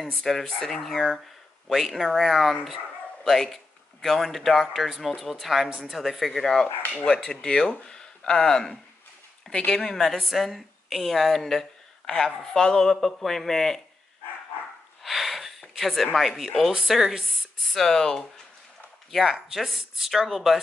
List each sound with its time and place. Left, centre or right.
0.2 s speech: centre
7.1 s speech: left
12.8 s speech: centre
15.0 s a sound: centre
15.7 s speech: centre
17.7 s speech: centre
19.2 s speech: centre